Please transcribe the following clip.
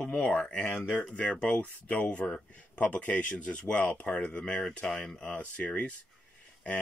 More, and they're both Dover publications as well, part of the Maritime series.